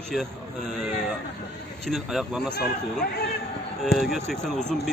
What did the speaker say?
Türkiye'nin ayaklarına sağlık diyorum. Gerçekten uzun bir